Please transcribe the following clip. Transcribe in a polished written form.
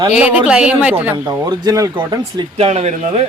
ഏത് ക്ലൈമറ്റിനും. Original cotton slit ആണ് വരുന്നത്.